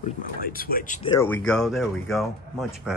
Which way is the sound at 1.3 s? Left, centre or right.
Centre.